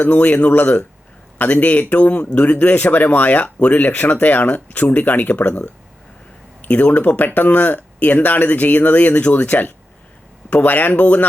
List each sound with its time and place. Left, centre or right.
0.0 s speech: left
6.7 s speech: left